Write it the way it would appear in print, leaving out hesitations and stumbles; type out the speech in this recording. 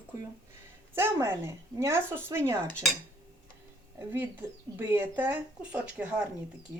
Це в мене м'ясо свиняче. Відбите, кусочки гарні такі.